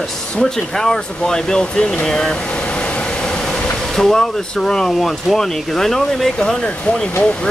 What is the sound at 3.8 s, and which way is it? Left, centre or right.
Speech, centre.